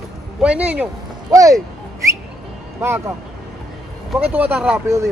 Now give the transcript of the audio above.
Güey, niño, güey. Vaca. ¿Por qué tú vas tan rápido? Dime.